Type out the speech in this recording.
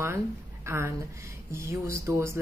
And use those.